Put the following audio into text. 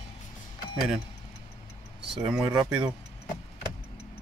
Miren, se ve muy rápido.